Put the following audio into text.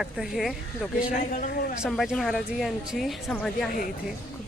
लागतं हे लोकेशन. संभाजी महाराज यांची समाधी आहे इथे. खूप.